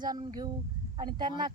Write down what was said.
जाणून घेऊ आणि त्यांना.